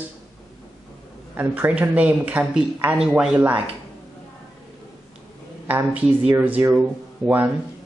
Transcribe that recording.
And printer name can be anyone you like. MP001.